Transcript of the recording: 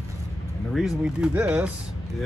And the reason we do this